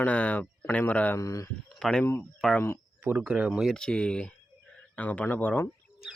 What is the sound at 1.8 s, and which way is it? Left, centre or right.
Speech, centre.